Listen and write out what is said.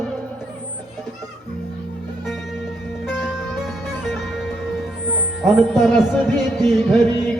अन तरस देती घरी.